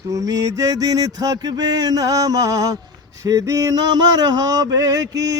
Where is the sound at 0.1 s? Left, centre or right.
Right.